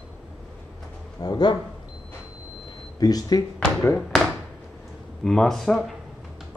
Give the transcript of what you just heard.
Evo ga. Pišti, dakle, masa.